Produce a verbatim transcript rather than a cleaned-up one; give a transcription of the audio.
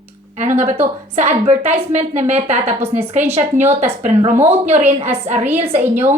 ano nga ba to? Sa advertisement na Meta, tapos ni-screenshot nyo, tapos promote nyo rin as a reel sa inyong.